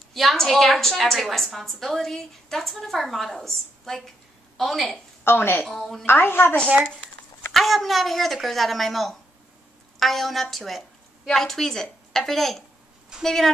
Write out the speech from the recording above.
Young, old, take action, everyone. Take responsibility. That's one of our mottos. Like, own it. Own it. Own it. I have a hair. I happen to have a hair that grows out of my mole. I own up to it. Yeah. I tweeze it every day. Maybe not.